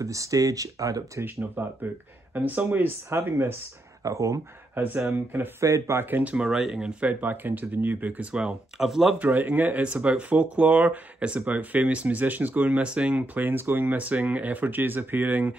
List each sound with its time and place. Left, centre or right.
0.0 s speech: right
1.2 s speech: right
4.0 s speech: right
4.7 s speech: right
5.6 s speech: right
5.9 s speech: right
6.3 s speech: centre
7.1 s speech: right
8.3 s speech: centre
9.2 s speech: right
13.1 s speech: right